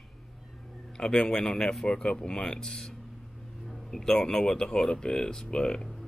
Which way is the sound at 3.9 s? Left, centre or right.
Centre.